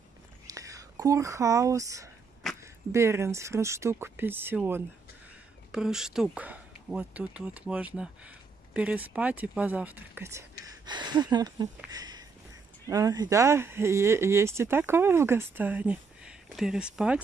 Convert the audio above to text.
Kurhaus Беренс, Frühstück, Pension. Frühstück. Вот тут вот можно переспать и позавтракать. Да, есть и такое в Гастайне. Переспать.